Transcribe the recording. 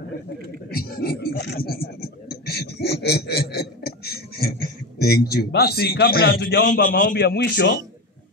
Thank you. Basi kabla hatujaomba maombi ya mwisho.